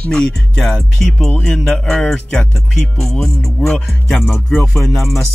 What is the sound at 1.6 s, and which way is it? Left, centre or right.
Speech, left.